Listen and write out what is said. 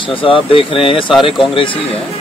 साहब देख रहे हैं, सारे कांग्रेसी हैं।